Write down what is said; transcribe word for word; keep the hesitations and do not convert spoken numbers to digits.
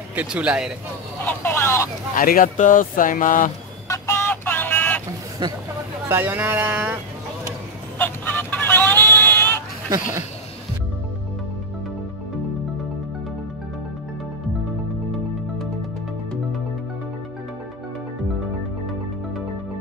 Qué chula eres. Arigato gozaimasu. Sayonara.